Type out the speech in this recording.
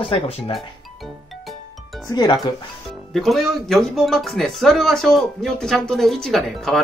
したいかもしんない。すげえ楽。で、このヨギボーマックスね、座る場所によってちゃんとね、位置がね、変わる。